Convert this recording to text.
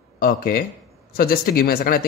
Okay, so just give me a second. I think.